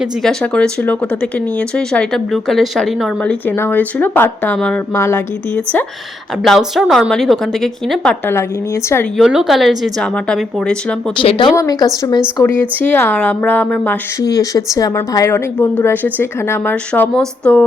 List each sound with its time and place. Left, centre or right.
0.0 s speech: centre
8.3 s a woman's voice: centre
9.1 s speech: centre
11.2 s a woman's voice: left; by 17.6 s centre